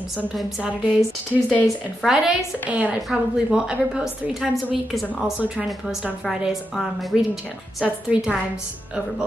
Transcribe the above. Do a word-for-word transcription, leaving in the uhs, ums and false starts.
Sometimes Saturdays to Tuesdays and Fridays, and I probably won't ever post three times a week because I'm also trying to post on Fridays on my reading channel. So that's three times over both.